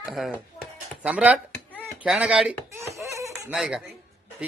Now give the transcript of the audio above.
सम्राट, खेळ ना गाडी नाही का?